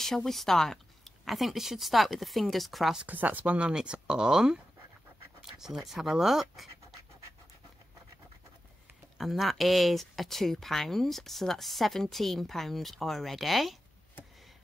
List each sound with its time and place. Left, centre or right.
0.0 s speech: centre
1.2 s speech: centre
3.1 s speech: right
3.4 s speech: right; by 6.7 s centre
9.2 s speech: centre